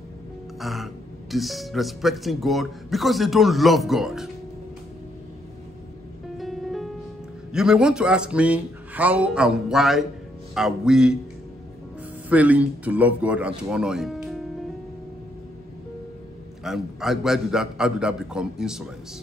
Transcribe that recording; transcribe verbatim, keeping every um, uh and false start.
are disrespecting God because they don't love God. You may want to ask me, how and why are we failing to love God and to honor Him? And why do that, how do that become insolence?